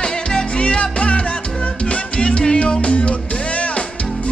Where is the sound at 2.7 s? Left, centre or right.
Left.